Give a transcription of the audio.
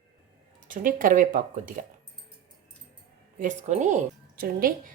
చూడండి, కరివేపాకు కొద్దిగా వేసుకొని చూడండి.